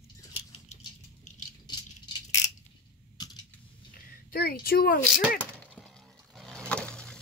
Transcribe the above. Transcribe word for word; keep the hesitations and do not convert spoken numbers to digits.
Three, two, one, rip.